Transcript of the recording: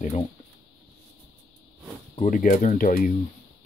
They don't go together until you